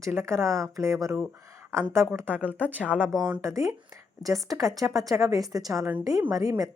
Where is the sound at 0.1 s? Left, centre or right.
Right.